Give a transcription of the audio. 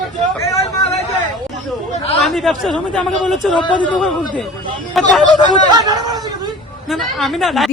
আমি ব্যবসা সমিতি আমাকে বলেছে রোববার দিন দোকান খুলতে। না না, আমি না।